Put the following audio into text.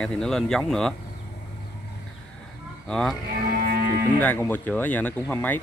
Thì nó lên giống nữa. Đó, thì tính ra con bò chữa giờ nó cũng hai mấy.